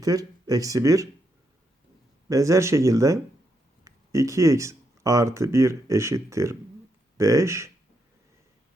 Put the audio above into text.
Eksi 1. Benzer şekilde 2x artı 1 eşittir 5.